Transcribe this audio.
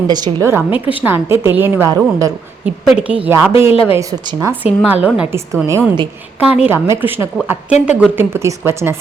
ఇండస్ట్రీలో రమ్యకృష్ణ అంటే తెలియని వారు ఉండరు. ఇప్పటికీ 50 ఏళ్ల వయసు వచ్చిన సినిమాల్లో నటిస్తూనే ఉంది. కానీ రమ్యకృష్ణకు అత్యంత గుర్తింపు తీసుకువచ్చిన